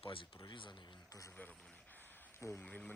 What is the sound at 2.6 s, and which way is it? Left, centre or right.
Speech, centre.